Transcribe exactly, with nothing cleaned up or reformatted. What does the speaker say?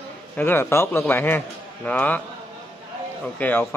Nó rất là tốt luôn các bạn ha. Đó. Ok, ổ.